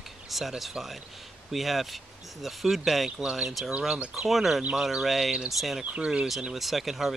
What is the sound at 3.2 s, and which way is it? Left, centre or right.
Speech, centre.